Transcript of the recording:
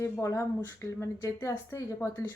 বলা মুশকিল, মানে যেতে আসতে এই যে 45।